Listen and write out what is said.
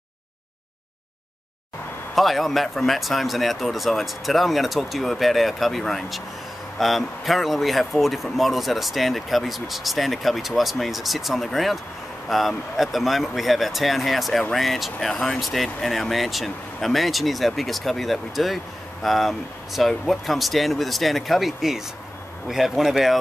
Hi, I'm Matt from Matt's Homes and Outdoor Designs. Today I'm going to talk to you about our cubby range. Currently we have four different models that are standard cubbies, which standard cubby to us means it sits on the ground. At the moment we have our townhouse, our ranch, our homestead and our mansion. Our mansion is our biggest cubby that we do. So what comes standard with a standard cubby is we have one of our